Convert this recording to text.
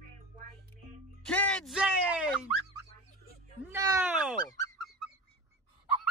Kinsey! No!